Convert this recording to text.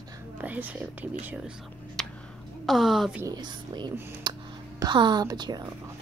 But his favorite TV show is obviously Paw Patrol.